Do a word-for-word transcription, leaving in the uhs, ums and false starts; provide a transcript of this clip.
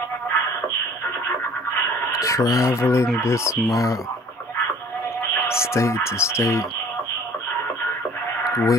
Traveling this map state to state.